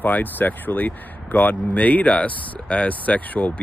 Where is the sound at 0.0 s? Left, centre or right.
Left.